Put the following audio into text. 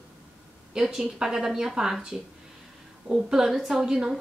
Eu tinha que pagar da minha parte. O plano de saúde não